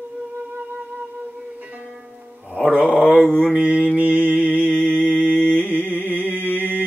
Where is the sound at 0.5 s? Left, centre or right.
Right.